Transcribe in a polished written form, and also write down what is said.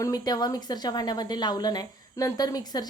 पण मी तेव्हा मिक्सरच्या भांड्यामध्ये लावलं नाही. नंतर मिक्सर.